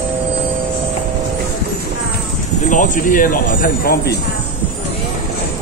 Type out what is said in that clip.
你攞住啲嘢落樓梯唔方便。